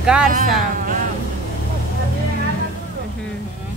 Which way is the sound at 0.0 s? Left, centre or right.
Centre.